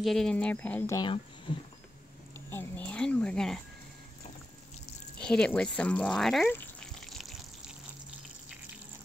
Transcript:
Get it in there, pat it down. And then we're going to hit it with some water.